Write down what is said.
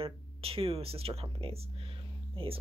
Two sister companies. Hazel.